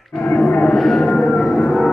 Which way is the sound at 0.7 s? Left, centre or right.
Centre.